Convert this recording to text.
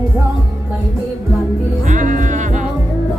ไม่มีวันดี